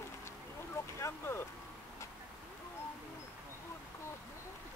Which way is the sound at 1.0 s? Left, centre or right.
Left.